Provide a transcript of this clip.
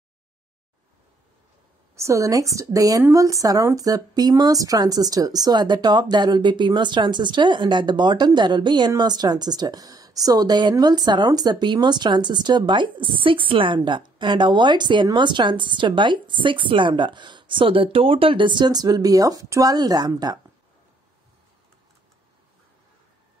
So the next, the N-well surrounds the PMOS transistor. So at the top there will be PMOS transistor and at the bottom there will be NMOS transistor. So the N-well surrounds the PMOS transistor by 6 lambda and avoids NMOS transistor by 6 lambda. So the total distance will be of 12 lambda.